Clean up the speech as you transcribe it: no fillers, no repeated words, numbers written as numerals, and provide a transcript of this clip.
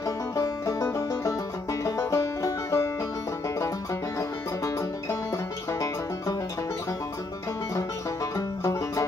(no speech)